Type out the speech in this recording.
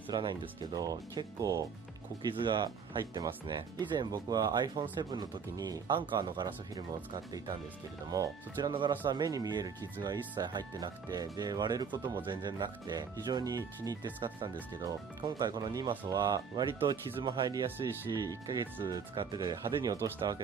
らないんですけど、結構小傷が入ってますね。以前僕は iPhone7 の時にアンカーのガラスフィルムを使っていたんですけれども、そちらのガラスは目に見える傷が一切入ってなくて、で割れることも全然なくて、非常に気に入って使ってたんですけど、今回このニマソは割と傷も入りやすいし、1ヶ月使ってて派手に落としたわけ。